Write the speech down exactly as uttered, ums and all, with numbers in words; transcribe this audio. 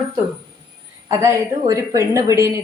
അതായത് ഒരു പെണ്ണ് പിടിയന്.